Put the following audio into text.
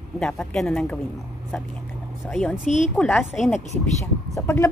Dapat ganun ang gawin mo. Sabi niya ganun. So, ayun, si Kulas, ayun, nag-isip siya. So, paglabas